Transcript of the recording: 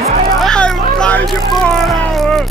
Hey, fluitje voor, ouwe!